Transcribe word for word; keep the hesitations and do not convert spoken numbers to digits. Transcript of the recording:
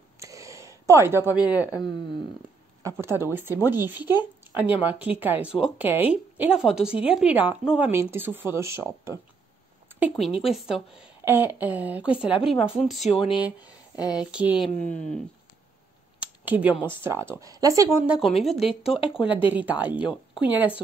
Poi, dopo aver um, apportato queste modifiche, andiamo a cliccare su ok e la foto si riaprirà nuovamente su Photoshop. E quindi questo è, eh, questa è la prima funzione eh, che, mh, che vi ho mostrato. La seconda, come vi ho detto, è quella del ritaglio. Quindi adesso